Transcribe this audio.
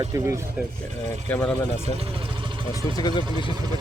টিভির ক্যামেরাম্যান আছে। শুনছি যে পুলিশের সাথে।